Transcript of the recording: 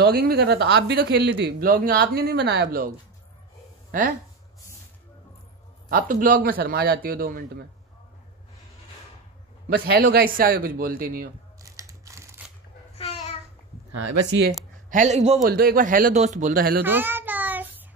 Blogging भी कर रहा था, आप भी तो खेल ली थी ब्लॉगिंग, आपने नहीं बनाया ब्लॉग है? आप तो ब्लॉग में शर्मा जाती हो 2 मिनट में। बस हेलो गाइस से आगे कुछ बोलती नहीं हो। हाँ बस ये हेलो वो बोल दो एक बार, हेलो दोस्त बोल दो, हेलो दोस्त।